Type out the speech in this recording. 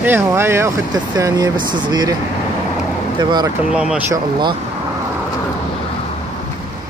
إيه وهاي اختها الثانية بس صغيرة، تبارك الله ما شاء الله.